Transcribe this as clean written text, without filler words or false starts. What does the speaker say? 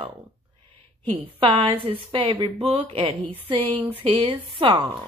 He finds his favorite book and he sings his song.